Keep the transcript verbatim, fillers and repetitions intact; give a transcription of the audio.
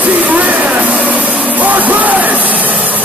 Team Red, Hard.